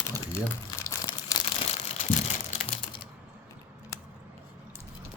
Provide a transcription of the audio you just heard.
Ma cuillère.